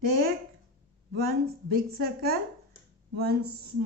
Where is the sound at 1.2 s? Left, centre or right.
Right.